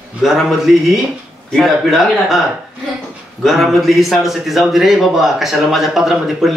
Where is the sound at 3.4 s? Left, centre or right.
Centre.